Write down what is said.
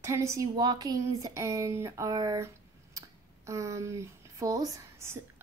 Tennessee Walkings and our fulls.